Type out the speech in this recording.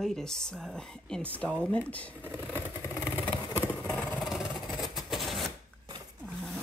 Latest installment.